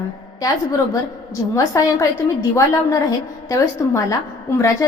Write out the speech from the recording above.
त्याचबरोबर जेव्हा सायंकाळी तुम्ही दिवा लावणार आहेत त्यावेळेस तुम्हाला उंबराच्या